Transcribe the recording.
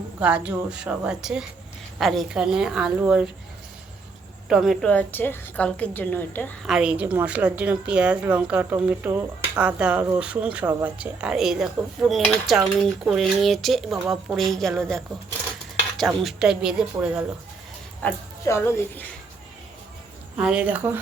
গাজর সব আছে। আর এখানে আলু আর টমেটো আছে কালকের জন্য এটা। আর এই যে মশলার জন্য পেঁয়াজ, লঙ্কা, টমেটো, আদা, রসুন সব আছে। আর এই দেখো পূর্ণিমা চাউমিন করে নিয়েছে, বাবা পড়েই গেল, দেখো চামচটায় বেঁধে পড়ে গেল। আর চলো দেখি। আর এই দেখো।